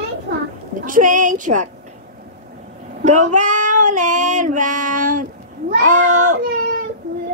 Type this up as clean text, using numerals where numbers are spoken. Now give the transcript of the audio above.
The train track. Go round and round. Oh.